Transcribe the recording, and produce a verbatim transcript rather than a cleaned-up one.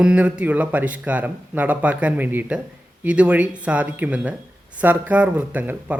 മുൻനിർത്തിയുള്ള പരിഷ്കാരം നടപ്പാക്കാൻ വേണ്ടിയിട്ട് ഇതുവഴി സാധിക്കുമെന്ന് സർക്കാർ വൃത്തങ്ങൾ പറഞ്ഞു.